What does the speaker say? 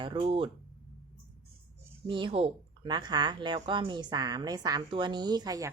รูด มี 6 นะคะ แล้วก็มี 3 ใน 3 ตัวนี้ใครอยาก